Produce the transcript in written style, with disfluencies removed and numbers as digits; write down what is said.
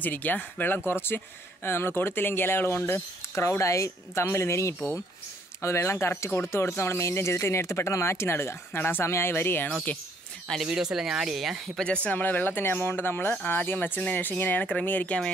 വെച്ചിരിക്കുക. വെള്ളം കുറച്ച് നമ്മൾ കൊടുത്തില്ലെങ്കിൽ ഇലകൾ കൊണ്ട് ക്രൗഡായി തമ്മിൽ നെരുങ്ങിപ്പോവും. അപ്പോൾ വെള്ളം കറക്റ്റ് കൊടുത്ത് കൊടുത്ത് നമ്മൾ മെയിൻറ്റെയിൻ ചെയ്തിട്ട് ഇതിനെടുത്ത് പെട്ടെന്ന് മാറ്റി നടുക. നടാൻ സമയമായി വരികയാണ്. ഓക്കെ, അതിന്റെ വീഡിയോസെല്ലാം ഞാൻ ആഡ് ചെയ്യാം. ഇപ്പോൾ ജസ്റ്റ് നമ്മൾ വെള്ളത്തിന്റെ എമൗണ്ട് നമ്മൾ ആദ്യം വെച്ചതിന് ശേഷം ഇങ്ങനെയാണ് ക്രമീകരിക്കാൻ വേണ്ടി.